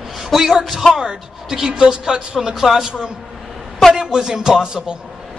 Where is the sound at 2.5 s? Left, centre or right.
Centre.